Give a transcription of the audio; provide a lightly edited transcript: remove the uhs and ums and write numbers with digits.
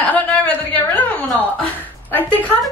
I don't know whether to get rid of them or not. Like, they're kind of